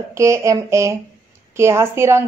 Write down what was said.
KMA, K Hasirang.